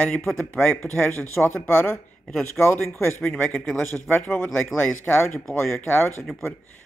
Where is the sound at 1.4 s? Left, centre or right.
Left.